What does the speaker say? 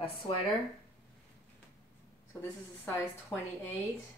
A sweater. So this is a size 28.